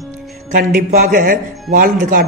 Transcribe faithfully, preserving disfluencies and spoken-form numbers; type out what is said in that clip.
கண்டிப்பாக வாழ்ந்து காட்டு.